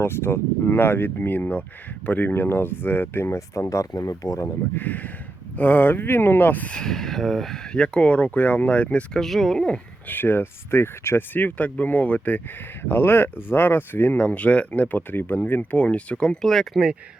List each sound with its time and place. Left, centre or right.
0.0 s speech: left
3.3 s speech: left
4.7 s speech: left
6.7 s speech: centre
10.1 s speech: left; by 16.8 s centre